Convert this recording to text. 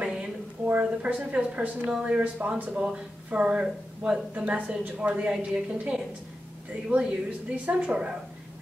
Or the person feels personally responsible for what the message or the idea contains. They will use the central route.